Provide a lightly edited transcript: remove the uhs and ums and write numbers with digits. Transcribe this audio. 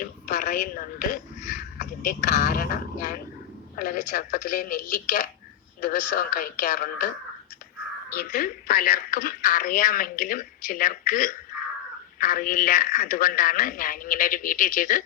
പറയുന്നുണ്ട്. അതിൻ്റെ കാരണം ഞാൻ വളരെ ചെറുപ്പത്തിലെ നെല്ലിക്ക ദിവസവും കഴിക്കാറുണ്ട്. ഇത് പലർക്കും അറിയാമെങ്കിലും ചിലർക്ക് അറിയില്ല. അതുകൊണ്ടാണ് ഞാനിങ്ങനെ ഒരു വീഡിയോ ചെയ്ത്.